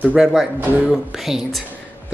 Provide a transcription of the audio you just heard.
The red, white, and blue paint.